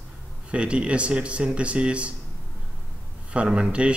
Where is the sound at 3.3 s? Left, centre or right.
Centre.